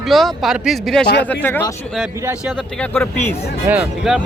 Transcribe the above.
Per piece 82,000 টাকা। 82,000 টাকা করে পিস। হ্যাঁ। এগুলা।